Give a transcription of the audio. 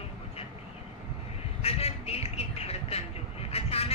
हो जाती है। अगर दिल की धड़कन जो है अचानक।